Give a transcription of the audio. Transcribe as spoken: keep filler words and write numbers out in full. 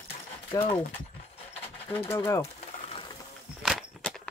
Go. Go, go, go.